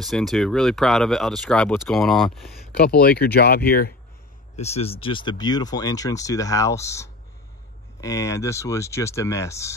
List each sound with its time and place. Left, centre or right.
0.0 s speech: centre
2.8 s speech: left
4.6 s speech: left